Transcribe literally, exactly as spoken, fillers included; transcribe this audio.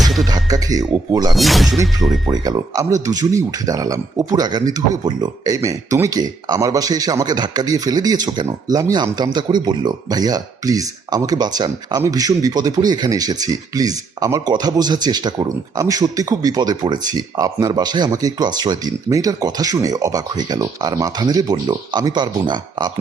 সাথে ধাক্কা খেয়ে অপু ও লামিয়া দুজনেই ফ্লোরে পড়ে গেল। আমরা দুজনেই উঠে দাঁড়ালাম। অপু রাগান্বিত হয়ে বলল, এই মেয়ে, তুমি কে? আমার বাসায় এসে আমাকে ধাক্কা দিয়ে ফেলে দিয়েছো কেন? লামিয়া আমতা আমতা করে বলল, ভাইয়া প্লিজ আমাকে বাঁচান, আমি ভীষণ বিপদে পড়ে এখানে এসেছি, প্লিজ আমার কথা বোঝার চেষ্টা করুন, আমি সত্যি খুব বিপদে পড়েছি, আপনার বাসায় আমাকে একটু আশ্রয় দিন। মেয়েটার কথা শুনে অবাক হয়ে গেল আর মাথা নেড়ে বলল, আমি পারবো না।